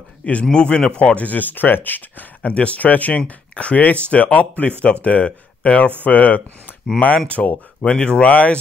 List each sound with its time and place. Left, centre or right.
0.2 s a man's voice: left
7.8 s speech: centre